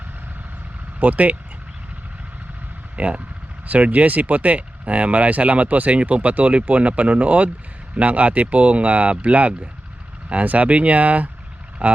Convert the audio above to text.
Pote. Yan. Sir Jesse Pote. Ayan, maraming salamat po sa inyo pong patuloy po na panonood ng ating pong vlog. Ayan, sabi niya,